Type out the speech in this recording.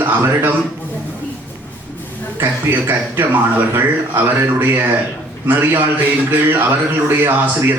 அவரிடம் கற்ற மாணவர்கள் அவர்களுடைய நெறியாள்கையின் கீழ் அவர்களுடைய ஆசிரியர்.